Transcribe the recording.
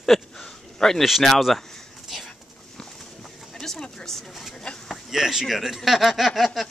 Right in the schnauzer. Damn it. I just want to throw snow on her now. Yeah, she got it.